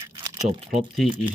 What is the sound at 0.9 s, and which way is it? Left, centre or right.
Speech, centre.